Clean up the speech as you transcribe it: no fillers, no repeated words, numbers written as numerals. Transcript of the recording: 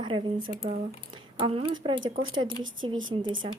Гривень забрала. А воно насправді коштує 280.